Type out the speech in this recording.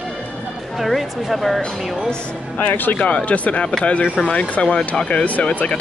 All right, so we have our meals. I actually got just an appetizer for mine because I wanted tacos, so it's like a